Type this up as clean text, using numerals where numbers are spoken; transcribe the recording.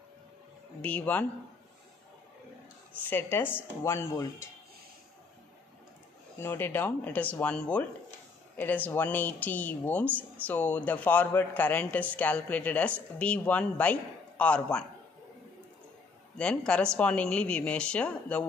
V1 set as 1 volt. Note it down, it is 1 volt. It is 180 ohms. So the forward current is calculated as V1 by R1. Then correspondingly we measure the